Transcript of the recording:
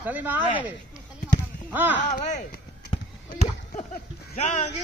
सलीम आ गए। हाँ भाई। जहांगीर।